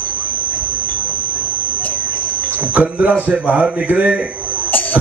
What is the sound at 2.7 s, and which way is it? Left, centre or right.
A man's voice, right.